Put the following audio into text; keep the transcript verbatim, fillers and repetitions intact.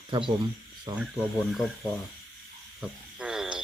ครับผมสองตัวบนก็พอ ครับ อืม